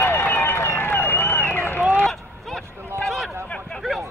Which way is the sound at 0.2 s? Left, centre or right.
Left.